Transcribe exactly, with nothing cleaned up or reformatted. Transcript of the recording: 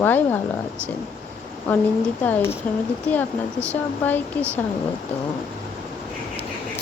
সবাই ভালো আছেন। অনিন্দিতা আয়ুর ফ্যামিলিতে আপনাদের সবাইকে স্বাগত।